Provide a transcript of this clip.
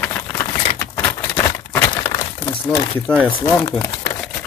Прислал китаец лампы.